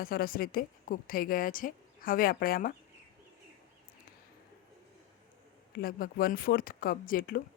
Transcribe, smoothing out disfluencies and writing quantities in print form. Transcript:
સરસ રીતે કૂક થઈ ગયા છે. હવે આપણે આમાં લગભગ 1/4 કપ જેટલું.